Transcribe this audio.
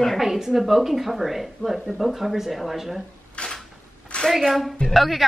Right, so the bow can cover it. Look, the bow covers it, Elijah. There you go. Okay